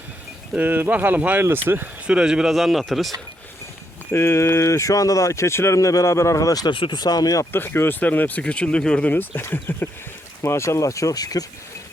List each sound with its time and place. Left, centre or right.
0.5 s speech: right
2.0 s speech: centre
4.1 s speech: left
6.7 s speech: left
7.5 s speech: left